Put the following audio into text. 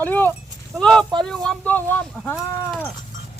પડ્યું, ચલો પડ્યું, આમ તો આમ. હા.